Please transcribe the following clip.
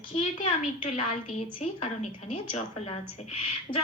খেতে আমি একটু লাল দিয়েছি কারণ এখানে জফলা আছে।